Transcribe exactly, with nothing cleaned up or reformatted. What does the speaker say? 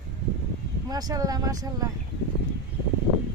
মাশাল্লাহ মাশাল্লাহ।